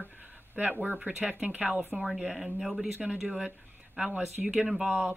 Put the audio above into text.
that we're protecting California, and nobody's going to do it unless you get involved.